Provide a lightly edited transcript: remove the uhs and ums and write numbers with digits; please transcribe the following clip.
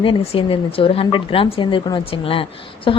எனக்கு சேர்ந்துருந்துச்சு. ஒரு 100 கிராம் சேர்ந்துருக்குன்னு வச்சுங்களேன். ஸோ.